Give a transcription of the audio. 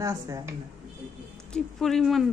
আছে। কি পরিমাণ।